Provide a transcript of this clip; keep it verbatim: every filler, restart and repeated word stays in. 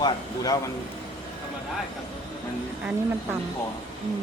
ว่าดูแล้วมัน มัน อันนี้มันต่ ไม่พอ ำอืม